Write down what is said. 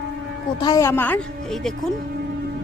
কোথায় আমার, এই দেখুন।